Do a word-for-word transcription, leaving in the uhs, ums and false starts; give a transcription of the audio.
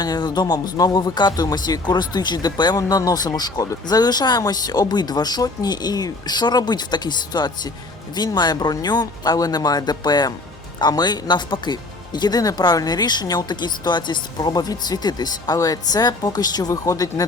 За домом знову викатуємось і, користуючись Д П М, наносимо шкоду. Залишаємось обидва шотні, і що робить в такій ситуації? Він має броню, але не має Д П М, а ми навпаки. Єдине правильне рішення у такій ситуації — спроба відсвітитись, але це поки що виходить не.